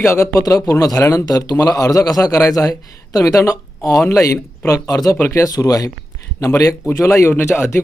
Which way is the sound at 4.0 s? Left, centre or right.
Left.